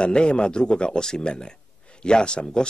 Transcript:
Da nema drugoga osim mene. Ja sam.